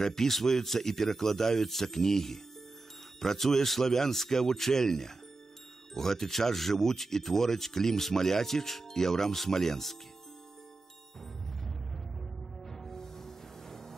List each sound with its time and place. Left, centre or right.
0.0 s speech: centre
12.6 s music: centre